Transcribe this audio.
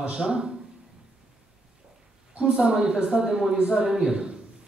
Așa? Cum s-a manifestat demonizarea în el?